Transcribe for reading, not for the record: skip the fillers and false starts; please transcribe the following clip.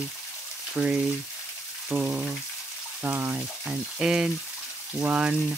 3, 4, 5, and in. 1,